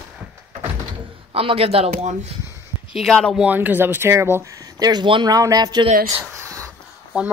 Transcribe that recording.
I'm gonna give that a 1. He got a 1 because that was terrible. There's one round after this. One more.